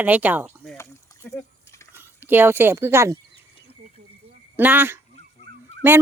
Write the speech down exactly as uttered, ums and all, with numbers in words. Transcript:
ไหนเจ้า แม่น เจียวเสบคือกัน นะ แม่น.